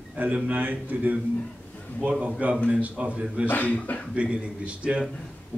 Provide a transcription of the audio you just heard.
Alumni to the Board of Governance of the university beginning this term.